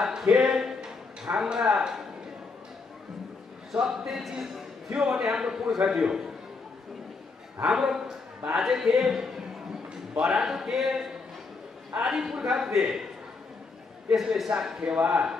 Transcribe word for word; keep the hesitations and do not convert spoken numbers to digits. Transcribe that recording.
शाक्य हाम्रा सत्य चिज थियो भने हाम्रो पुर्खा थियो, हाम्रो बाजे थिए, बराजु थिए, आदि पुर्खा थिए। त्यसले शाक्यवा।